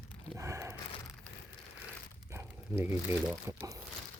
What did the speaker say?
นี่คือหนึ่งดอกครับ